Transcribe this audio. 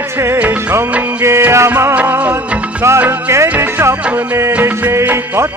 সঙ্গে আমার কালকের স্বপ্নের সেই কথা।